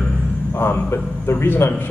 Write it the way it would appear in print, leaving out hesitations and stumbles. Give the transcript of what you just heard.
But the reason I'm